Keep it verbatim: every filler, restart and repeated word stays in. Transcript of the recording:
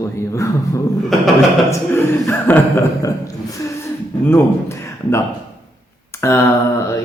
Виходять. Ну, да. Е,